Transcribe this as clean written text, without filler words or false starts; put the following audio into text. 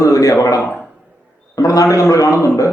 വലിയ അപകടമാണ്. നമ്മുടെ നാട്ടിൽ നമ്മൾ കാണുന്നുണ്ട്.